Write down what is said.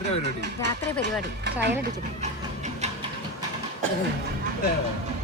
രാത്രി പരിപാടി ട്രയൽ അടിക്കുന്നു.